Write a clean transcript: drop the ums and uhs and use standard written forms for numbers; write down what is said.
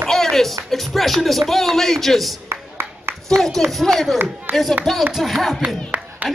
Artists, expressionists of all ages, Focal Flavor is about to happen.